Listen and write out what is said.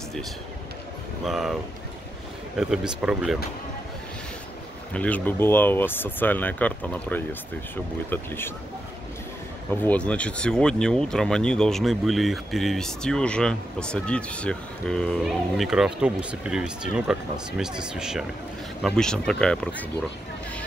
Здесь. Это без проблем. Лишь бы была у вас социальная карта на проезд, и все будет отлично. Вот, значит, сегодня утром они должны были их перевести уже, посадить всех в микроавтобусы перевести, ну, как нас, вместе с вещами. Обычно такая процедура.